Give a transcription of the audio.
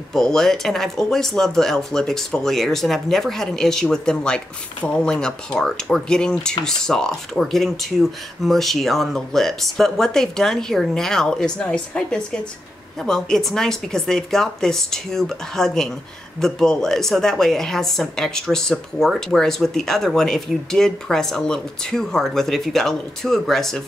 Bullet, and I've always loved the e.l.f. lip exfoliators, and I've never had an issue with them like falling apart or getting too soft or getting too mushy on the lips. But what they've done here now is nice. Hi, Biscuits. Yeah, well, it's nice because they've got this tube hugging the bullet, so that way it has some extra support, whereas with the other one, if you did press a little too hard with it, if you got a little too aggressive